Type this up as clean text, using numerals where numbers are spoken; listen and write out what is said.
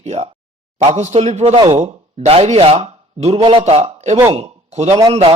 পাকস্থলীর প্রদাহ, ডায়রিয়া, দুর্বলতা এবং ক্ষুধামন্দা।